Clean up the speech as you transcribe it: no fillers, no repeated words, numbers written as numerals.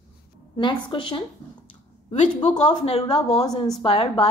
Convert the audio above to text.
Next question, which book of Neruda was inspired by